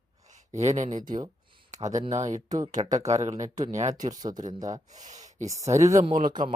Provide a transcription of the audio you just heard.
ಏನೇನಿದೆಯೋ ಅದನ್ನು ಇಟ್ಟು, ಕೆಟ್ಟ ಕಾರ್ಯಗಳನ್ನಿಟ್ಟು ನ್ಯಾಯ ತೀರಿಸೋದ್ರಿಂದ ಈ ಶರೀರ ಮೂಲಕ.